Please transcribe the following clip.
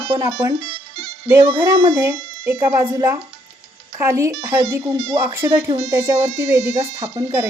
आपण देवघरामध्ये एका बाजूला खाली हळदी कुंकू अक्षता ठेवून त्याच्यावरती वेदिका स्थापन करायची.